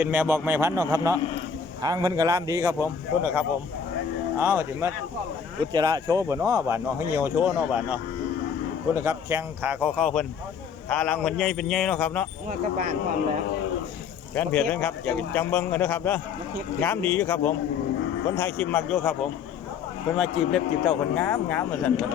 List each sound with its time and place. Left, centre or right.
0.0 s a man's voice: centre
12.5 s speech: right
14.3 s a man's voice: centre